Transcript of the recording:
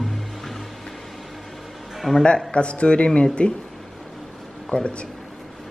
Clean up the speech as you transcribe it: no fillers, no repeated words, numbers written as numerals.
നമ്മുടെ കസ്തൂരി മേത്തി കുറച്ച്.